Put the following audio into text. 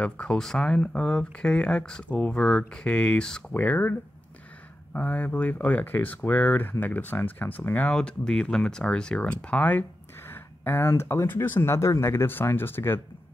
Have cosine of kx over k squared, I believe. Oh yeah, k squared, negative signs canceling out. The limits are 0 and pi. And I'll introduce another negative sign just to get